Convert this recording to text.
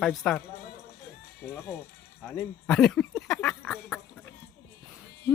5 star. Kung ako, anim. Anim.